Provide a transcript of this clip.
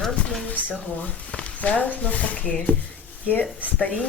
Всього. Зараз навпаки, є старі.